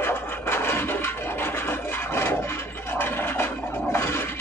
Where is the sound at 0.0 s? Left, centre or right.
Left.